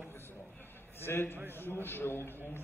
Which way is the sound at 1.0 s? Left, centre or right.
Left.